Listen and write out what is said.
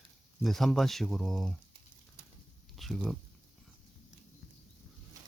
네, 3반씩으로 지금.